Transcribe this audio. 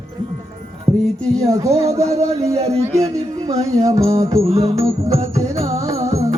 ಪ್ರೀತಿಯ ಸೋದರಳಿಯರಿಗೆ ನಿಮ್ಮಯ ಮಾತುಲನುಗ್ರಜನ.